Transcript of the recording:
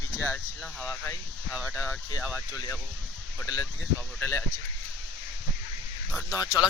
বিচে আসছিলাম, হাওয়া খাই, হাওয়া টাওয়া খেয়ে আবার চলে যাবো হোটেলের দিকে। সব হোটেলে আছে। চলো।